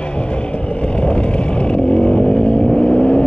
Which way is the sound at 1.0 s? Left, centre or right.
Left.